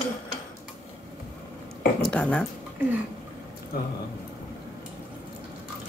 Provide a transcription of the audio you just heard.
いいかな。ああ。